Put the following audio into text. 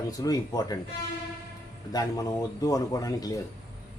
Important, దాన్ని మనం వద్దు అనుకోవడానికి లేదు.